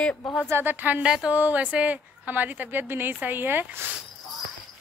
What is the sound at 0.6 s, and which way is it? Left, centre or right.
Speech, right.